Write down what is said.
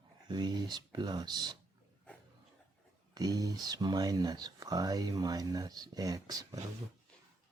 20 plus 30 minus 5 minus x, બરાબર.